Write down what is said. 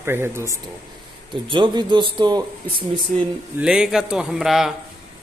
पे है दोस्तों। तो जो भी दोस्तों इस मशीन लेगा तो हमरा।